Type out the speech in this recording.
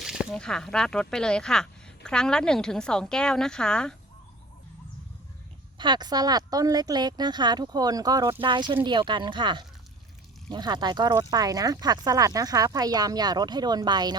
นี่ค่ะ ราดรดไปเลยค่ะ ครั้งละ 1-2 แก้วนะคะ ผักสลัดต้นเล็กๆนะคะ ทุกคนก็รดได้เช่นเดียวกันค่ะ เนี่ยค่ะตายก็รดไปนะ ผักสลัดนะคะ พยายามอย่ารดให้โดนใบเนาะ